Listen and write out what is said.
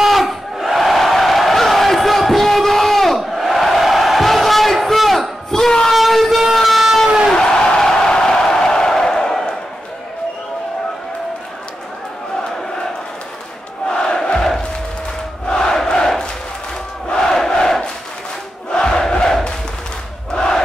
Bereit für Pogo! Bereit für Freiwild!